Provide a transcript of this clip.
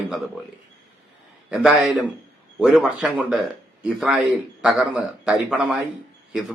പോലെ. എന്തായാലും ഒരു വർഷം കൊണ്ട് ഇസ്രായേൽ തകർന്ന് തരിപ്പണമായി.